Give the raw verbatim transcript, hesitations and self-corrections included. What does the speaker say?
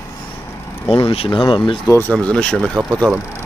Onun için hemen biz dorsemizin ışığını kapatalım.